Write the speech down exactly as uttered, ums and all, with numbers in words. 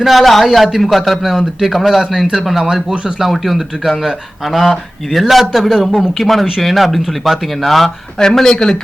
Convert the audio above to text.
இதனால அஇஅதிமுக தரப்பினர் வந்துட்டு கமலஹாசனை இன்சல்ட் பண்ற மாதிரி போஸ்டர்ஸ்லாம் ஒட்டி வந்துட்டு இருக்காங்க. ஆனா இது எல்லாத்த விட ரொம்ப முக்கியமான விஷயம் என்ன அப்படின்னு சொல்லி பாத்தீங்கன்னா, எம்எல்ஏக்களுக்கு.